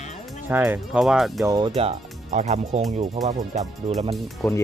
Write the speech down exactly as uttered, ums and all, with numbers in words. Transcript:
ใช่ เพราะว่าเดี๋ยวจะเอาทำโครงอยู่ เพราะว่าผมจับดูแล้วมันกล